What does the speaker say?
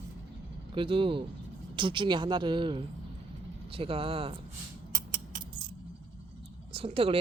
그래도 둘 중에 하나를 제가 선택을.